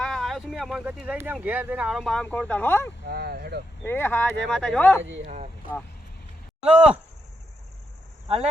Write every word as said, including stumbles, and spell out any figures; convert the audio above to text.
આવ્યો છું મેં અમન ગતિ જઈને આમ ઘેર જઈને આરામ બારામ કરું તાન હો. હા, હેડો. એ હા, જય માતાજી હો. હા. હા. હેલો. અલે.